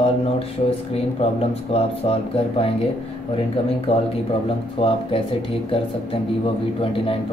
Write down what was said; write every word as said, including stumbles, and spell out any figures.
Call not show screen problems को आप solve कर पाएंगे और इनकमिंग कॉल की प्रॉब्लम्स को आप कैसे ठीक कर सकते हैं Vivo V twenty nine.